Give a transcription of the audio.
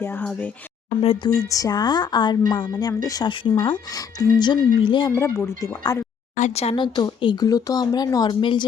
দেওয়া হবে। আমরা দুই জা আর মা, মানে আমাদের শাশুড়ি মা, তিনজন মিলে আমরা বড়ি দেবো। আর আর জানো তো, এগুলো তো আমরা নর্মাল যে।